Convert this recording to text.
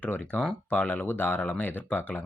வரைக்கும் பால் அளவு தாராளமாக எதிர்பார்க்கலாம்.